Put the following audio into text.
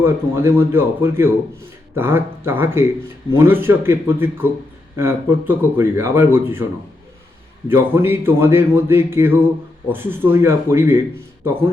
বা তোমাদের মধ্যে অপর কেহ তাহাকে মনঃচক্ষে প্রত্যক্ষ করিবে। আবার বলছি শোনো, যখনই তোমাদের মধ্যে কেহ অসুস্থ হইয়া পড়িবে, তখন।